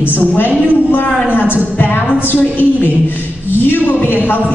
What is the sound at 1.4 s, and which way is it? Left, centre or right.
Speech, right.